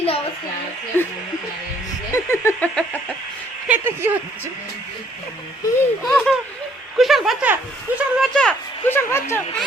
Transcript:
এটা কি হচ্ছে? কুশল বাচ্চা, কুশল বাচ্চা, কুশল বাচ্চা।